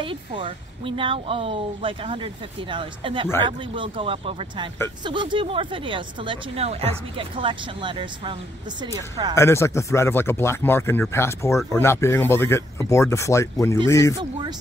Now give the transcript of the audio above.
Paid for, we now owe like $150, and that probably will go up over time. So we'll do more videos to let you know as we get collection letters from the city of Prague. And it's like the threat of like a black mark on your passport or not being able to get aboard the flight when you leave. This is the worst.